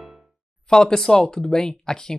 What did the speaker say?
Fala pessoal, tudo bem? Aqui quem